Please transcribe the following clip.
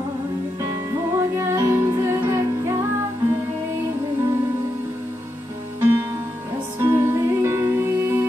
Vågar inte väcka dig nu. Jag skulle ge.